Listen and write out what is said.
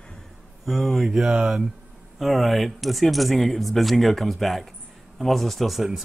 Oh my god. All right, let's see if Bazingo comes back. I'm also still sitting.